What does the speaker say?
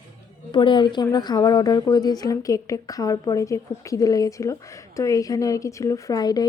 পরে আর কি আমরা খাবার অর্ডার করে দিয়েছিলাম কেক টেক খাওয়ার পরে যে খুব খিদে লেগেছিলো। তো এইখানে আর কি ছিল ফ্রাইড রাইস।